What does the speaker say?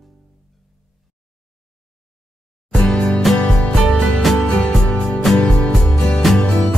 (no speech)